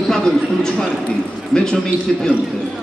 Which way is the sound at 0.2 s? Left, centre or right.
Centre.